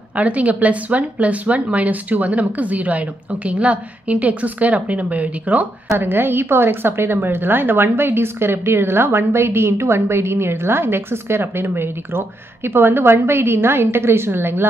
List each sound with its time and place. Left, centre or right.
0.1 s a woman's voice: right
5.9 s a woman's voice: right